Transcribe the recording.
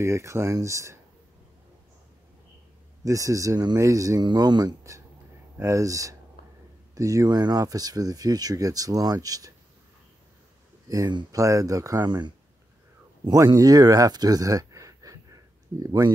Get cleansed. This is an amazing moment as the UN Office for the Future gets launched in Playa del Carmen. 1 year after the